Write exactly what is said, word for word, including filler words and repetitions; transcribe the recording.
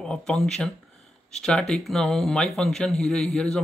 a function static. Now my function here, here is a